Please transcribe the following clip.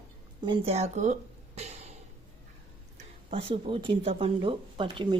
మెంతాకు, పసుపు, చింతపండు, పచ్చిమిర్చి.